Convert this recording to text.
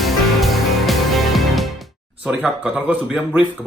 สวัสดีครับ ขอต้อนรับเข้าสู่ BM Riff กับ